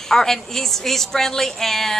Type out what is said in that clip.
And he's friendly and.